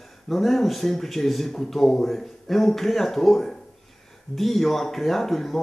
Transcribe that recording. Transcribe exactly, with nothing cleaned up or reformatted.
Non è un semplice esecutore, è un creatore. Dio ha creato il mondo.